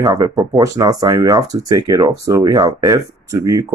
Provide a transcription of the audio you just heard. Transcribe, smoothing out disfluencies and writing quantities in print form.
We have a proportional sign, we have to take it off. So we have F to be equal